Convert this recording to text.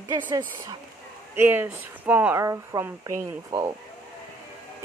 This is far from painful.